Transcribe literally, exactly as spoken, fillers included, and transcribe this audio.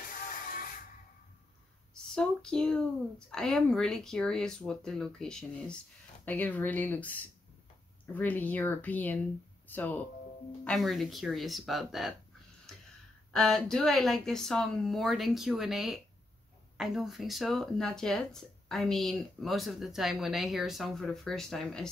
So cute. I am really curious what the location is. Like, it really looks really European. So I'm really curious about that. Uh, do I like this song more than Q and A? I don't think so. Not yet. I mean, most of the time when I hear a song for the first time, I